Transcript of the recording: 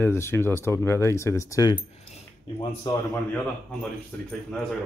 There's the shims I was talking about there. You can see there's two in one side and one in the other. I'm not interested in keeping those. I've got a